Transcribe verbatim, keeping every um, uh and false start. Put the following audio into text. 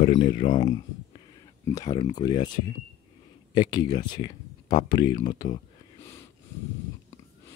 ধরনের রং ধারণ করে আছে একই গাছে পাপড়ির মতো।